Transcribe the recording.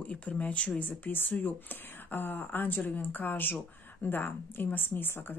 I primećuju i zapisuju. Anđeli vam kažu da ima smisla kada